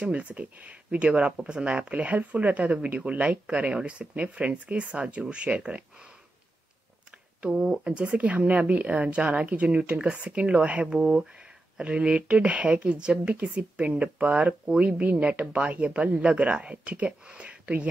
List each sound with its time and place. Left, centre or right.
0.0 s speech: right
7.4 s speech: centre